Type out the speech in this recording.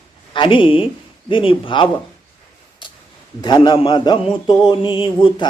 అని దీని భావం. ధనమదముతో నీవు.